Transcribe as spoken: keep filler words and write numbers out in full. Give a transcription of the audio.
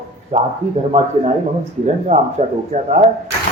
जाती धर्माचे नाही, म्हणून तिरंगा आमच्या डोक्यात आहे.